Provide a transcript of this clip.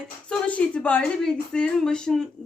Sonuç itibariyle bilgisayarın başında